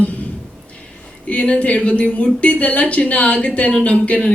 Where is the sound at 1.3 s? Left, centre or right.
Left.